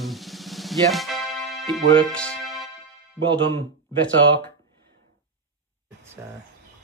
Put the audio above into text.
Yeah, it works. Well done, Vetark. But,